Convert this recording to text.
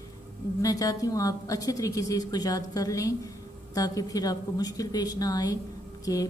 मैं चाहती हूँ आप अच्छे तरीके से इसको याद कर लें ताकि फिर आपको मुश्किल पेश ना आए कि।